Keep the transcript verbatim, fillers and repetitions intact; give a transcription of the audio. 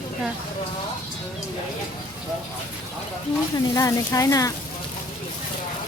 ค่ะ โอ้อันนี้ร้านในขายหนะ